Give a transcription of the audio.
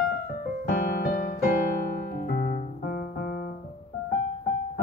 (no speech)